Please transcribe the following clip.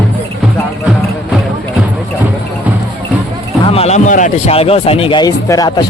आम्हाला मराठी शाळगाव सानी गाईस. तर आता.